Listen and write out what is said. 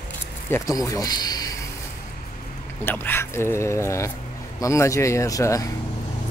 Jak to mówią. Dobra. Mam nadzieję, że